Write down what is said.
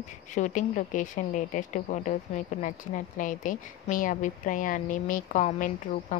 Shooting location latest photos మీకు నచ్చినట్లయితే మీ అభిప్రాయాన్ని మీ కామెంట్ రూపంలో.